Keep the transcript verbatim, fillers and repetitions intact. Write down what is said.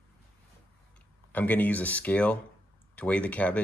I'm gonna use a scale to weigh the cabbage.